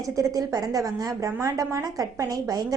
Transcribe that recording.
நட்சத்திரத்தில் பிறந்தவங்க பிரம்மாண்டமான கற்பனை, பயங்கர.